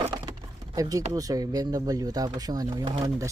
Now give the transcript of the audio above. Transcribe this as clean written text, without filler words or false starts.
FJ Cruiser, BMW, tapos yung ano, yung Honda.